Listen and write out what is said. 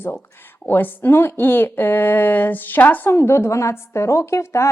Ось. Ну і з часом до 12 років та,